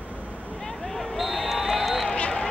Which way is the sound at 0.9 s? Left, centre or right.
Centre.